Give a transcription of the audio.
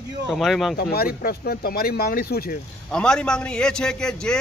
તમારી માંગ? તમારી પ્રશ્ન, તમારી માંગણી શું છે? અમારી માંગણી એ છે કે જે